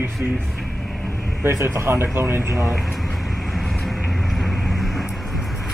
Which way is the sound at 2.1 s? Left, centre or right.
Right.